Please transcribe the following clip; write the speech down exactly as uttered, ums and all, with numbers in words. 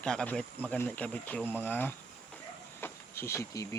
Kakabit, maganda ikabit yung mga C C T V.